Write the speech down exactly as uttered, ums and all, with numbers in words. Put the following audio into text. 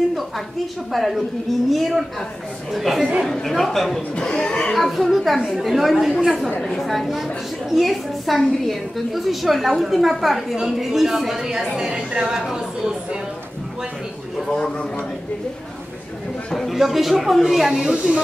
Aquello para lo que vinieron a hacer. ¿No? Absolutamente, no hay ninguna sorpresa. Y es sangriento. Entonces yo en la última parte donde dice... Podría ser el trabajo sucio. Buen título. Por favor, no, no. Lo que yo pondría en el último